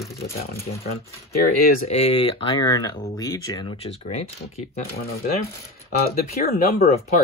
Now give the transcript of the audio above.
Is what that one came from. Here is a Iron Legion, which is great. We'll keep that one over there. The pure number of parts.